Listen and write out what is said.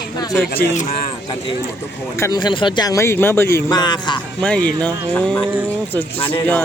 เลิศจริง มากกันเองหมดทุกคน คันเขาจ้างมาอีกมาเบิกอีก มาค่ะ มาอีกเนาะโอ้ มาอีก สุด มาแน่นอน ยอด